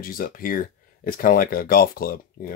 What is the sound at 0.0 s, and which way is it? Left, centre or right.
Speech, left.